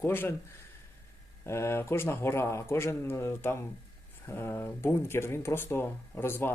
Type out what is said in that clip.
Кожна гора, кожен там бункер, він просто розвалений.